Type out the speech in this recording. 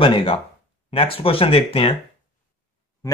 बनेगा। Next question देखते हैं।